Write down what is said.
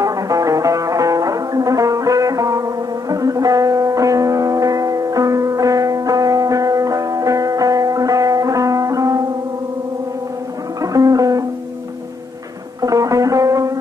(no speech)